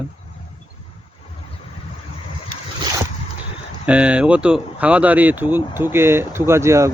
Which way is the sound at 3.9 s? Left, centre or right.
Centre.